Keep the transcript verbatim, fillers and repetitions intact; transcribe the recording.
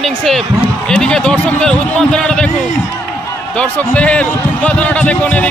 Save. এদিকে দর্শকদের উন্মাদনাটা দেখুন, দর্শকদের উন্মাদনাটা দেখুন। এদিকে।